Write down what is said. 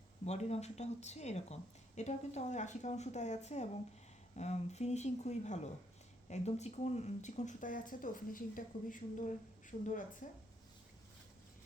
বডির অংশটা হচ্ছে এরকম। এটাও কিন্তু আমাদের 80 কাউন্ট সুতায় আছে এবং ফিনিশিং খুবই ভালো, একদম চিকন চিকন সুতায় আছে, তো ফিনিশিংটা খুবই সুন্দর সুন্দর আছে।